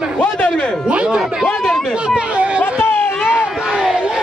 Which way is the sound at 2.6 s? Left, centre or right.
Left.